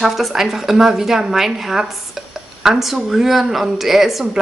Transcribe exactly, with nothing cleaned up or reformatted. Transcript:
Schafft es einfach immer wieder, mein Herz anzurühren und er ist so ein